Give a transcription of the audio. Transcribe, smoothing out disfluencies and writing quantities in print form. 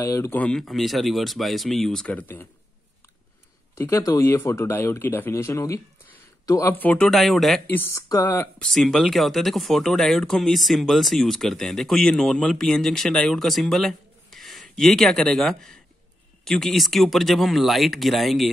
Diode को हम हमेशा रिवर्स बायस में यूज करते हैं। ठीक है, तो ये फोटोडायोड की डेफिनेशन होगी। तो अब फोटोडायोड है, इसका सिंबल क्या होता है? देखो फोटोडायोड को हम इस सिंबल से यूज करते हैं। देखो ये normal PN junction diode का सिंबल है। ये क्या करेगा, क्योंकि इसके ऊपर जब हम लाइट गिराएंगे